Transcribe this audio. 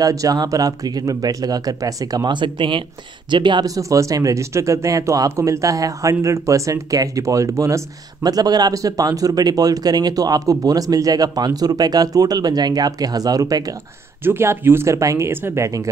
जहां पर आप क्रिकेट में बेट लगाकर पैसे कमा सकते हैं। जब भी आप इसमें first time register करते हैं तो आपको मिलता है 100% cash deposit bonus. मतलब अगर आप इसमें 500 रुपये डिपॉजिट करेंगे तो आपको बोनस मिल जाएगा 500 रुपये का, टोटल बन जाएंगे आपके 1000 रुपये का, जो कि आप यूज़ कर पाएंगे इसमें बैटिंग।